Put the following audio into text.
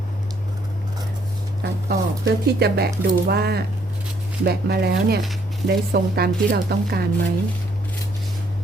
ตัดออกเพื่อที่จะแบะดูว่า แบะมาแล้วเนี่ยได้ทรงตามที่เราต้องการไหม